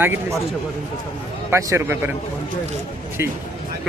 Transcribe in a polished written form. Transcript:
मागितली? 500पर्यंत. 500 रुपयेपर्यंत. ठीक.